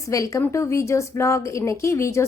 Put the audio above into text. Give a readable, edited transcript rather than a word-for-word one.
Welcome to Vijo's vlog. இன்னைக்கு விஜோஸ்